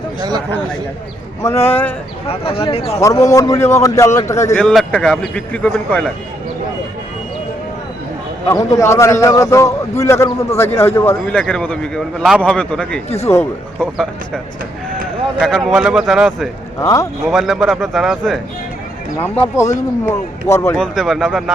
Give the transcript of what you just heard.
মানে সর্বমোট মিলিয়ে এখন 1.5 লাখ টাকা কেজি। 1.5 লাখ টাকা। আপনি বিক্রি করবেন কয় লাখ? এখন তো বাজার হিসাবে তো 2 লাখের মতো বেচা কিনা হইতে পারে। 2 লাখের মতো বিক্রি, মানে লাভ হবে তো নাকি? কিছু হবে। ও আচ্ছা আচ্ছা। কাকার মোবাইল নাম্বার জানা আছে? হ্যাঁ। মোবাইল নাম্বার আপনার জানা আছে? নাম্বার তো আছে, কিন্তু করবারি বলতে পারেন আপনার।